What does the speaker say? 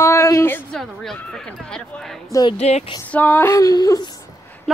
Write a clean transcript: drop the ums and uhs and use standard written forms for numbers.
The kids are the real freaking pedophiles. The Dixons.